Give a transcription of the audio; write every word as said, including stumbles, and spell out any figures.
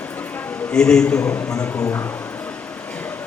ఏదైతే మనకు.